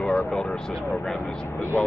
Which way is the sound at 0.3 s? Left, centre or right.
Centre.